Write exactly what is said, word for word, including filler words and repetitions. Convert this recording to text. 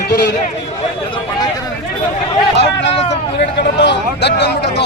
ದೂರ ಇರಿ.